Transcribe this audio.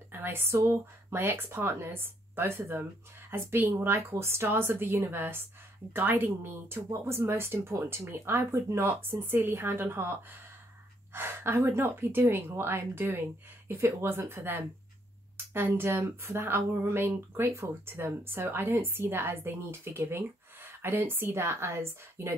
And I saw my ex-partners, both of them, as being what I call stars of the universe, guiding me to what was most important to me. I would not, sincerely, hand on heart, I would not be doing what I am doing if it wasn't for them. And for that, I will remain grateful to them. So I don't see that as they need forgiving. I don't see that as, you know,